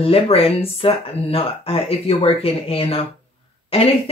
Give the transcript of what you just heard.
Librans, no, if you're working in anything.